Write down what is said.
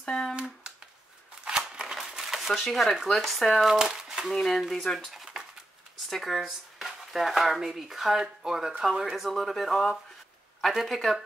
Them. So she had a glitch sale, meaning these are stickers that are maybe cut or the color is a little bit off. I did pick up